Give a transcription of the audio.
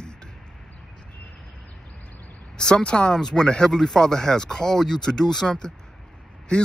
Sometimes when the Heavenly Father has called you to do something, He's